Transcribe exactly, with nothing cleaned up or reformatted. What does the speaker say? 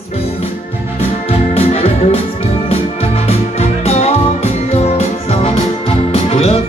Records playing all the old songs. Love.